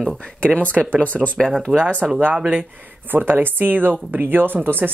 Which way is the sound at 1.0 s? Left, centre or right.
Left.